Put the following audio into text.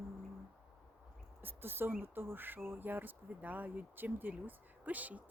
Стосовно того, що я розповідаю, чим ділюсь, пишіть.